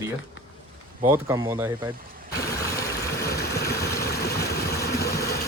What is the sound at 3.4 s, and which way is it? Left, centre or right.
Vehicle, left.